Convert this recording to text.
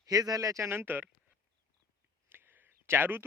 हे झाल्याच्या नंतर चारू.